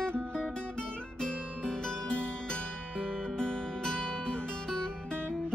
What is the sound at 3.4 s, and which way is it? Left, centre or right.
Music, left.